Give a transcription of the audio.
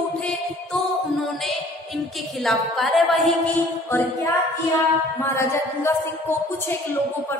उठे तो उन्होंने इनके खिलाफ कार्यवाही की और क्या किया, महाराजा गंगा सिंह को कुछ एक लोगों पर